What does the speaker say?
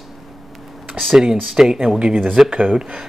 City and state, and it will give you the zip code.